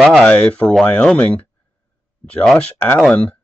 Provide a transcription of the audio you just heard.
5 for Wyoming, Josh Allen.